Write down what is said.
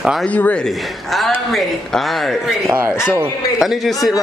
Are you ready? I'm ready. All right. All right. So I need you to sit right.